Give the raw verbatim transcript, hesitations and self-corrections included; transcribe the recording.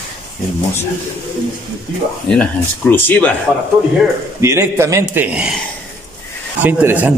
Hermosa. En exclusiva. Mira, exclusiva. Para Tony Hair. Directamente. Qué interesante.